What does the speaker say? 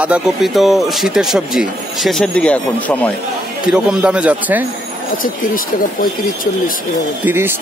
বাঁধাকপি তো শীতের সবজি, শেষের দিকে এখন সময়, কিরকম দামে যাচ্ছে? আচ্ছা, 30 টাকা, 35, 40 এভাবে। 30।